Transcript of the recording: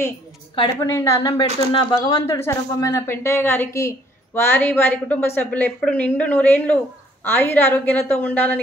కడుపు నిండా అన్నం పెడుతున్న భగవంతుడి స్వరూపమైన పెంటయ్య గారికి వారి వారి కుటుంబ సభ్యులు ఎప్పుడు నిండు నూరేండ్లు ఆయురారోగ్యాలతో ఉండాలని.